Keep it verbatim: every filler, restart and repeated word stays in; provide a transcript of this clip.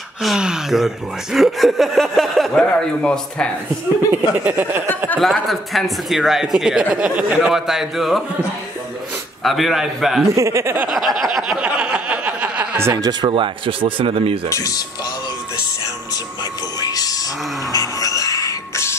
Good boy. Where are you most tense? A lot of tensity right here. You know what I do? I'll be right back. Zane, just relax. Just listen to the music. Just follow the sounds of my voice and relax.